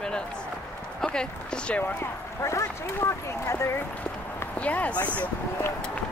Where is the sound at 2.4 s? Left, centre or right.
Left.